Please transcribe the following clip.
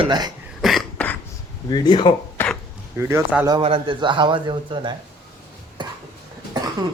नाही. Video video चालू आहे मला, त्याचा आवाज येऊचो नाही.